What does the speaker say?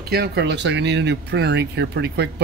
Camcar looks like we need a new printer ink here pretty quick.